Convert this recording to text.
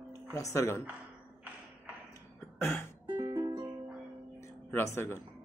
রাস্তার গান, রাস্তার গান।